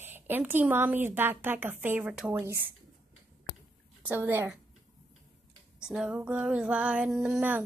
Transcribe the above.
Empty mommy's backpack of favorite toys. It's over there. Snow glows white in the mountains.